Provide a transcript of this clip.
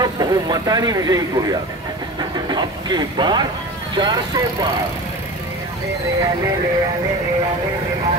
बहुमताने विजयी करूया. अब की बार 400 पार.